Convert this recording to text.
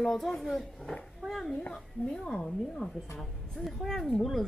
老早是好像闵行个啥，是好像是马路。